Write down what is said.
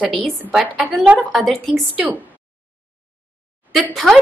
Studies, but at a lot of other things too. The third